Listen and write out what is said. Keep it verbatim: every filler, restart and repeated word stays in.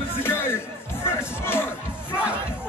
Si gars yi, Fresh Boy.